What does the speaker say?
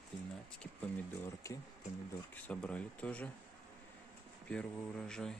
Пенатики, помидорки. Помидорки собрали тоже. Первый урожай.